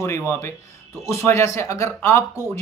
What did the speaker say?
हो रही है वहाँ पे। तो उस वजह से अगर आपको।